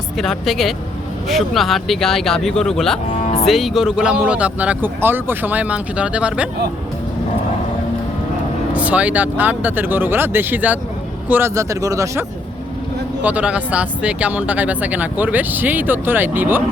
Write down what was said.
আজকের হাট থেকে শুকনো হাড্ডি গায়ে গাভী গরুগুলা, যেই গরুগুলা মূলত আপনারা খুব অল্প সময়ে মাংস ধরাতে পারবেন। 6 দাঁত 8 দাঁতের গরুগুলা, দেশি জাত কোরাস জাতের গরু। দর্শক, কত টাকা চাচ্ছে, কেমন টাকায় বেচা কেনা করবে সেই তথ্যটাই দিব।